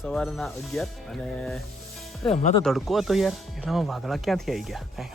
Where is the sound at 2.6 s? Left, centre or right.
Centre.